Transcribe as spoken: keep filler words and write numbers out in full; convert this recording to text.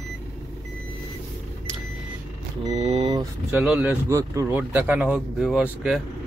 তো চলো, let's go, একটু রোড দেখানো হোক ভিউয়ার্সকে।